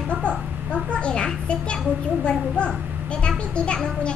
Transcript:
Pokok. Pokok ialah setiap bucu berhubung tetapi tidak mempunyai.